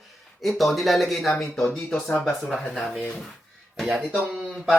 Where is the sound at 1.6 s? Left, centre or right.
Centre.